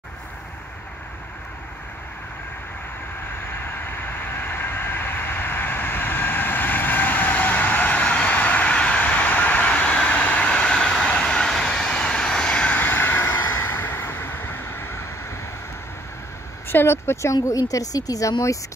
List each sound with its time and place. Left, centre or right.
3.8 s vehicle: left
16.6 s speech: left
17.3 s a woman's voice: left